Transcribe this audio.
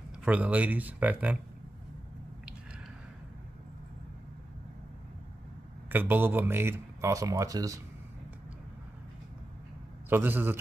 for the ladies back then. Because Bulova made awesome watches. So this is a